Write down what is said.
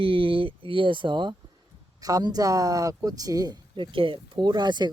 위에서 감자꽃이 이렇게 보라색.